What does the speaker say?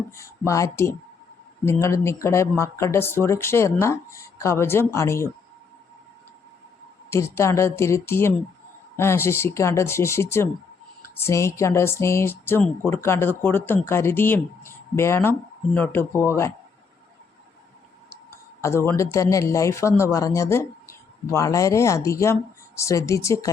മാറ്റി നിങ്ങൾ നിങ്ങളുടെ മക്കളുടെ സുരക്ഷ എന്ന കവചം അണിയും. തിരുത്താണ്ടത് തിരുത്തിയും ശിക്ഷിക്കേണ്ടത് ശിക്ഷിച്ചും സ്നേഹിക്കേണ്ടത് സ്നേഹിച്ചും കൊടുക്കേണ്ടത് കൊടുത്തും കരുതിയും വേണം മുന്നോട്ട് പോകാൻ. അതുകൊണ്ട് തന്നെ ലൈഫെന്ന് പറഞ്ഞത് വളരെ അധികം ശ്രദ്ധിച്ച്.